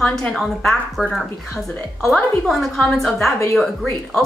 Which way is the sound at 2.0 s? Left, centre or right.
Centre.